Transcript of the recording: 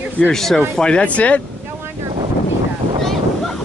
You're so funny. That's it? Go under.